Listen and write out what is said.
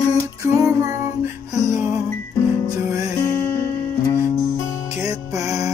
Could go wrong along the way. Get by.